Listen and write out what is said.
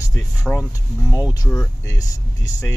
The front motor is disabled.